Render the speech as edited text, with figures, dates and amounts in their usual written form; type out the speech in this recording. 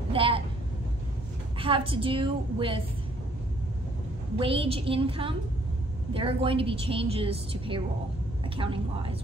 That have to do with wage income, there are going to be changes to payroll accounting law as